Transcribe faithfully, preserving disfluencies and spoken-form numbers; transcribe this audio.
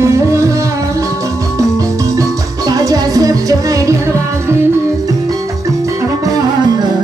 Pak Jasep Junaidi anu. Anu mana?